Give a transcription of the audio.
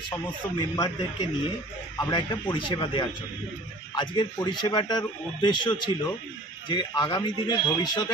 সমস্ত মেম্বারদেরকে নিয়ে আমরা একটা পরিষেবা দেওয়ার জন্য। আজকের পরিষেবাটার উদ্দেশ্য ছিল যে আগামী দিনে ভবিষ্যতে।